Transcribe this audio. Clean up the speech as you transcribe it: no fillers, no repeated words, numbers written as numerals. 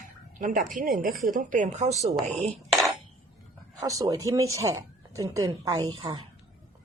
ลำดับที่หนึ่งก็คือต้องเตรียมข้าวสวย ข้าวสวยที่ไม่แฉะจนเกินไปค่ะ